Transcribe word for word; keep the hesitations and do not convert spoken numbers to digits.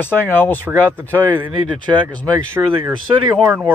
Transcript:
Last thing I almost forgot to tell you that you need to check is make sure that your city horn works.